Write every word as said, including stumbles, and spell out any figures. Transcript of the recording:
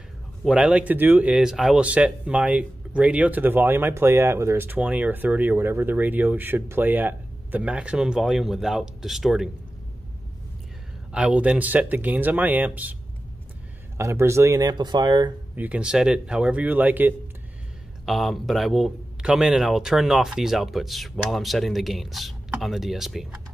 What I like to do is I will set my radio to the volume I play at, whether it's twenty or thirty or whatever the radio should play at, the maximum volume without distorting. I will then set the gains on my amps. On a Brazilian amplifier, you can set it however you like it, um, but I will come in and I will turn off these outputs while I'm setting the gains on the D S P.